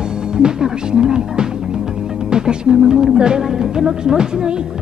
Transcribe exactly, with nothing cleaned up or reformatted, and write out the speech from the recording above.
あなたは死なないわ。私が守る。それはとても気持ちのいいこと。